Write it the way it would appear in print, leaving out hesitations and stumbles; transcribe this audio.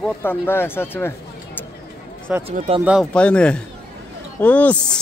बहुत ठंडा है सच में, सच में ठंडा, उपाय नहीं है। उस।